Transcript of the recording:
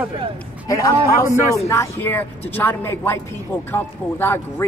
And I'm also not here to try to make white people comfortable with our greed.